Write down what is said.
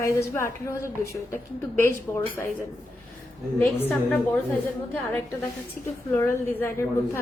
Price আসবে 18,200। এটা কিন্তু বেশ বড় সাইজের। নেক্সট আমরা বড় সাইজের মধ্যে আরেকটা দেখাচ্ছি, একটু ফ্লোরাল ডিজাইনের মধ্যে।